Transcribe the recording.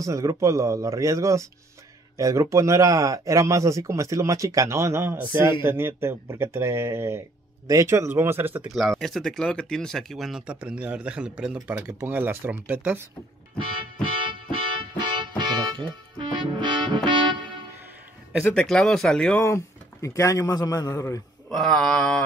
En el grupo Los Riesgos, el grupo no era, era más así como estilo más chicano, ¿no? O sea, tenía, porque te... De hecho, les vamos a hacer este teclado. Este teclado que tienes aquí, bueno, no está prendido. A ver, déjale prendo para que ponga las trompetas. Por aquí. Este teclado salió, ¿en qué año más o menos, Roy?